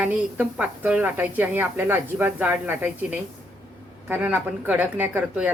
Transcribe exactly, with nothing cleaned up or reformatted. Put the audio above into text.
आणि एकदम पातळ लाटायची आहे आपल्याला, अजिबात जाड लाटायची नाही, कारण आपण कडक नाही करतो.